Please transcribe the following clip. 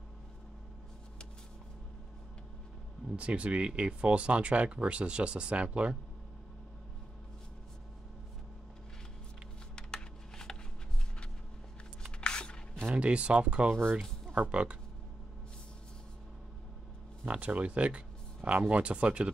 It seems to be a full soundtrack versus just a sampler. And a soft-covered art book. Not terribly thick. I'm going to flip to the